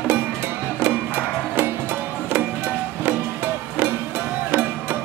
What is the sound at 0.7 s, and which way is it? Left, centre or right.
Music, right.